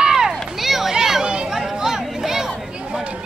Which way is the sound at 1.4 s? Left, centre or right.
Centre.